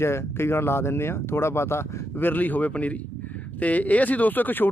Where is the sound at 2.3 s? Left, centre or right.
Left.